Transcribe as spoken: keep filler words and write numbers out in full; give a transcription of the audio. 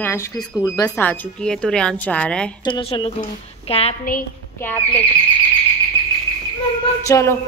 रियांश की school bus आ चुकी है तो रियांश जा रहा है। चलो चलो गो, कैप नहीं, कैप ले चलो।